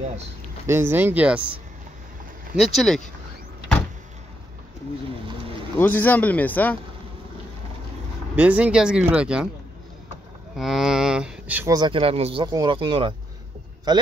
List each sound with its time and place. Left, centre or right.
0.7 s speech: centre
2.5 s speech: centre
5.8 s speech: centre
8.4 s speech: centre
10.6 s speech: centre